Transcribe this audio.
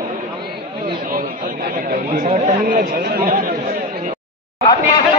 আপনি।